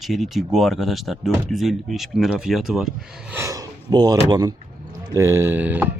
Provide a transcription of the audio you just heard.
Chery Tiggo arkadaşlar, 455 bin lira fiyatı var. Bu arabanın.